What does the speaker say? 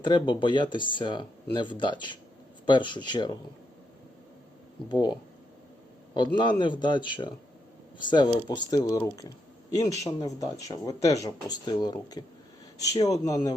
Треба боятися невдач в першу чергу. Бо одна невдача, все, ви опустили руки. Інша невдача, ви теж опустили руки. Ще одна.